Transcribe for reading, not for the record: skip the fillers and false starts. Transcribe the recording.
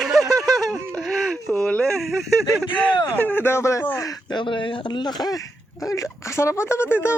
Huli. Thank you. Dapat, dapat, ang laki. Ay, kasarapan dapat ito.